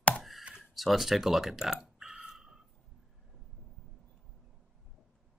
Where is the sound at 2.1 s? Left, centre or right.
Centre.